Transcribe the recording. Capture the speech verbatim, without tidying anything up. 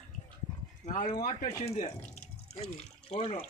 నాలుగు మాటలు వచ్చింది ఫోను.